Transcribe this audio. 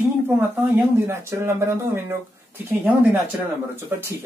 ཉིན་པོ་ང་ཏང་ཡང་དེ་ནེ་ཅུ་རལ་ནམ་བར་འདུག་མི་ནུག། ठीक है, ཡང་དེ་ནེ་ཅུ་རལ་ནམ་བར་ཚུགས་པ་ठीक है།